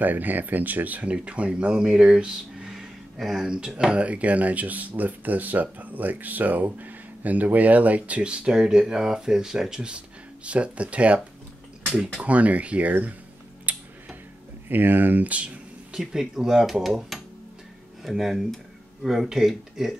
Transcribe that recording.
5.5 inches, 120 millimeters. And again, I just lift this up like so. And the way I like to start it off is I just set the tap, the corner here, and keep it level, and then rotate it.